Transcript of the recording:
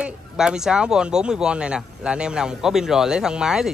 36V 40V này nè, là anh em nào có pin rồi lấy thân máy thì.